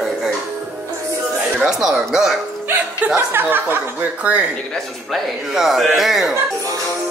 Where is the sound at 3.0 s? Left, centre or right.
Right.